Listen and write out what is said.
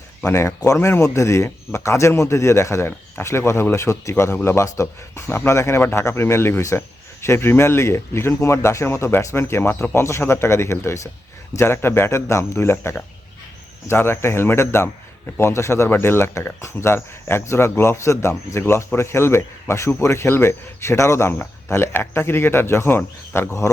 মানে কর্মের মধ্যে দিয়ে বা কাজের মধ্যে দিয়ে দেখা যায় না। আসলে কথাগুলো সত্যি, কথাগুলো বাস্তব। আপনারা দেখেন এবার ঢাকা প্রিমিয়ার লিগ হয়েছে, সেই প্রিমিয়ার লিগে লিটন কুমার দাসের মতো ব্যাটসম্যানকে মাত্র 50,000 টাকা দিয়ে খেলতে হয়েছে, যার একটা ব্যাটের দাম 2 লাখ টাকা, যার একটা হেলমেটের দাম 50,000 বা 1.5 লাখ টাকা, যার একজোড়া গ্লোভসের দাম, যে গ্লোভস পরে খেলবে বা শু পরে খেলবে সেটারও দাম না। তাহলে একটা ক্রিকেটার যখন তার ঘর